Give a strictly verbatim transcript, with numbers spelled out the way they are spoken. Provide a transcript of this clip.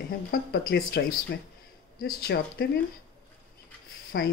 हैं बहुत पतले स्ट्राइप्स में। Just chop them in fine.